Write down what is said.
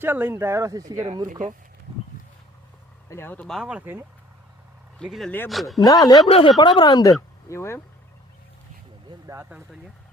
ચાલ લઈને તારો છે શિખર મૂર્ખો. એટલે હવે તો બાવળ છે ને, મેં કીધું લેબડો. ના, લેબડો છે, પડો પરા અંદર. એવું એમ? દાંતણ તો લ્યા.